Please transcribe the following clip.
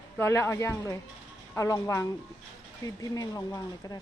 ร้อนแล้วเอาย่างเลย เอาลองวาง พี่เม่งลองวางเลยก็ได้